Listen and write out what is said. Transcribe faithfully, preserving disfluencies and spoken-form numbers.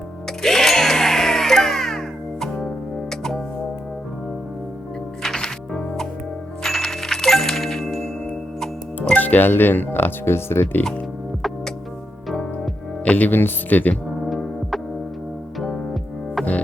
Hoş geldin. Aç gözlere değil. elli bin üstü dedim. Ee,